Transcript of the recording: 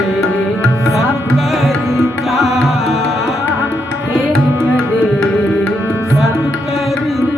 سب کرتا، کھیل کرے سب۔